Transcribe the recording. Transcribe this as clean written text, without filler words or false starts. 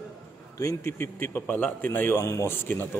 2050 pa pala tinayo ang mosque na to.